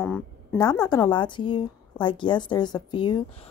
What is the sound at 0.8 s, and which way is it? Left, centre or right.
A woman's voice, centre.